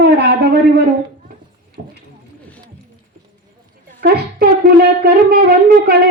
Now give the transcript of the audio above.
ರಾದವರಿವರು. ಕಷ್ಟ ಕುಲ ಕರ್ಮವನ್ನು ಕಳೆ.